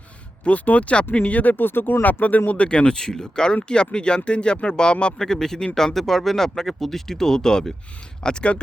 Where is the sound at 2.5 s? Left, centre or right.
Left.